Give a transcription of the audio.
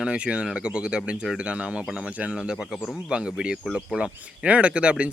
விஷயம் வந்து நடக்க போகுது அப்படின்னு சொல்லிட்டு தான் நாம இப்போ நம்ம சேனல் வந்து பார்க்க போகிறோம். வாங்க வீடியோக்குள்ளே போகலாம். என்ன நடக்குது அப்படின்னு.